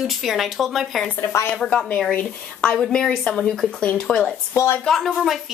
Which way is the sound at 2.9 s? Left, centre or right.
Centre.